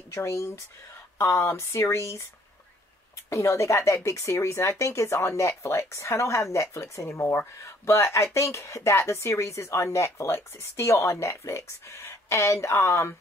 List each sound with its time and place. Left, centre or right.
0.1 s speech: left
3.3 s speech: left